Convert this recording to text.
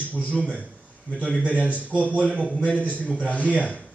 Που ζούμε, με τον ιμπεριαλιστικό πόλεμο που μαίνεται στην Ουκρανία.